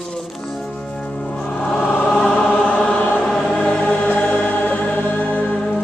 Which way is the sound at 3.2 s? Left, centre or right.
Centre.